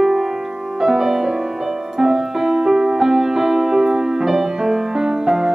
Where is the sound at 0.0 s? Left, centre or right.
Centre.